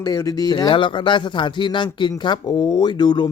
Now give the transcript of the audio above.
เดลดีๆนะแล้วเราก็ได้สถานที่นั่งกินครับ โอ้ยดูลม